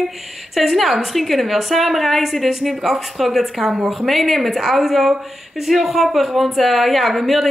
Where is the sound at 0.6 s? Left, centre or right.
Centre.